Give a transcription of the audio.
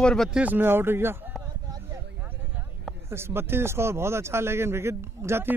Over 32 में out हो गया। 32 स्कोर बहुत अच्छा, लेकिन विकेट जाती।